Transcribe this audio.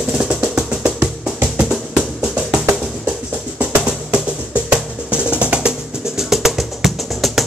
(no speech)